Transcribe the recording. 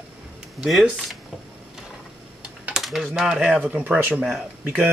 This does not have a compressor map because